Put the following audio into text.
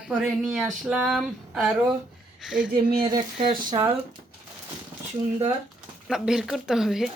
পরে নিয়ে আসলাম আরো এই যে মেয়ের একটা শাল, সুন্দর। না, বের করতে হবে।